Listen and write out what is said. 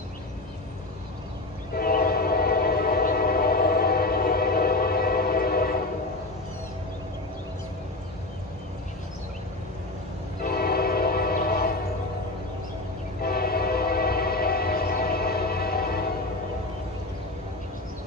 (no speech)